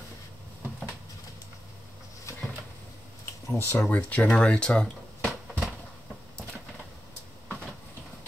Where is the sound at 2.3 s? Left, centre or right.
Left.